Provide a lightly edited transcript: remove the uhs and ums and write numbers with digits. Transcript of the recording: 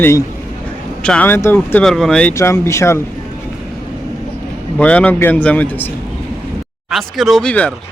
নেই, ট্রামে তো উঠতে পারবো না, এই ট্রাম বিশাল ভয়ানক গ্যাঞ্জাম হইতেছে। আজকে রবিবার।